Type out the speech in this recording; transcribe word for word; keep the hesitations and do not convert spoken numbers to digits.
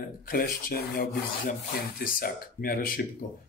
Kleszcze miał być zamknięty S A K w miarę szybko.